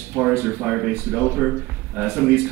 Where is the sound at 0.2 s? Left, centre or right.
Left.